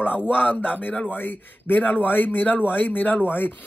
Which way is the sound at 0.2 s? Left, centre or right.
Left.